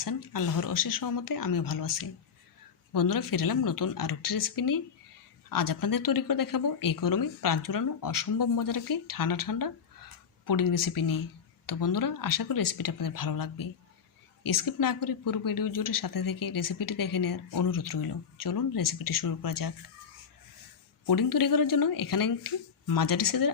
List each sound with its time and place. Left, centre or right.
0.0 s speech: left
21.1 s speech: left